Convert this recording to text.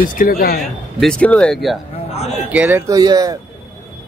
20 kilo का है। 20 kilo है क्या? कैरेट तो ये।